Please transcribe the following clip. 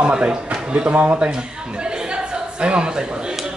Mamatay. Hindi to mamatay na. Hindi. Ay, mamatay pala.